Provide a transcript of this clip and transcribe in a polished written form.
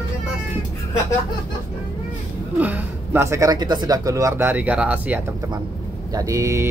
Nah, sekarang kita sudah keluar dari garasi ya teman-teman. Jadi